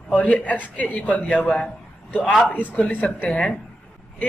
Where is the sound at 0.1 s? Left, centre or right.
Left.